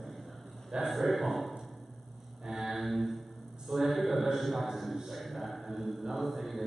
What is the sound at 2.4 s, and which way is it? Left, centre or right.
Mantra, centre.